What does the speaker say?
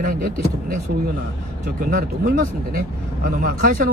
ないんだよって人もね、そういうような状況になると思いますんでね、まあ、会社の